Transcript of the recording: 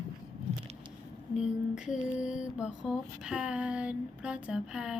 หนึ่งคือบ่คบพาล เพราะจะพา